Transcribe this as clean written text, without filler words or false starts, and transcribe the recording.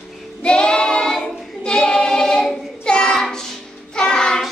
Dead, dead, touch, touch.